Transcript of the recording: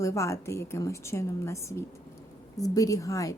Впливати якимось чином на світ. Зберігайте.